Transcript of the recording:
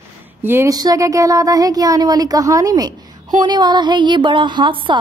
ये रिश्ता क्या कहलाता है कि आने वाली कहानी में होने वाला है ये बड़ा हादसा।